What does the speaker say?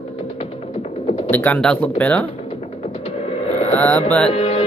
The gun does look better, but